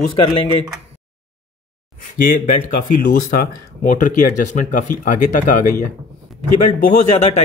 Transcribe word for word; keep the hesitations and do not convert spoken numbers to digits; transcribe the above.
Loose कर लेंगे। ये बेल्ट काफ़ी लूज़ था, मोटर की एडजस्टमेंट काफ़ी आगे तक आ गई है। ये बेल्ट बहुत ज़्यादा टाइट।